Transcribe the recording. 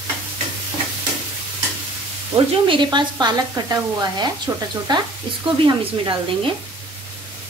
और जो मेरे पास पालक कटा हुआ है छोटा छोटा, इसको भी हम इसमें डाल देंगे।